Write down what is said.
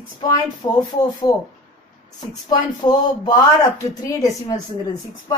6.444, 6.4 bar up to 3 டெசிமல்ஸ்ங்கிறது. 6.